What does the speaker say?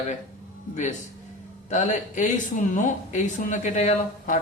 বেশ, তাহলে এই শূন্য এই শূন্য কেটে গেল।